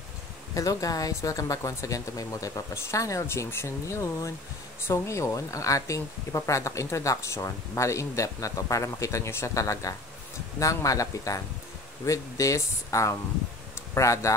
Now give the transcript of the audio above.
Hello guys! Welcome back once again to my multipurpose channel, James Yun. So ngayon, ang ating ipa-product introduction, bali in-depth na to para makita nyo siya talaga ng malapitan with this product.